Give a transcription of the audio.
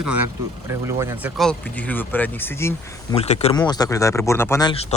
Регулювання дзеркал, підігріви передніх сидінь, мультикермо, ось так виглядає приборна панель.